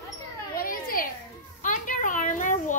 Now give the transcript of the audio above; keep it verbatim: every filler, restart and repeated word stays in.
What is it? Under Armour.